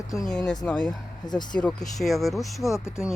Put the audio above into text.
Петунію не знаю за всі роки, що я вирощувала петунію.